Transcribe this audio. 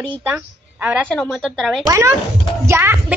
Ahorita. Ahora se lo muestro otra vez. Bueno, ya.